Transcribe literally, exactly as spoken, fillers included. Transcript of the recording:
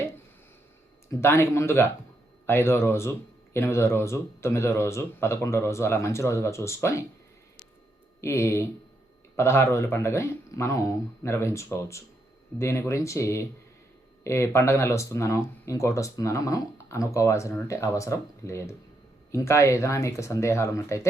దానికి ముందుగా ఐదో రోజు, ఎనిమిదో రోజు, తొమ్మిదో రోజు, పదకొండో రోజు అలా మంచి రోజుగా చూసుకొని ఈ పదహారు రోజుల పండుగని మనం నిర్వహించుకోవచ్చు. దీని గురించి ఏ పండగ నెల వస్తుందనో ఇంకోటి వస్తుందనో మనం అనుకోవాల్సినటువంటి అవసరం లేదు. ఇంకా ఏదైనా మీకు సందేహాలు ఉన్నట్టయితే.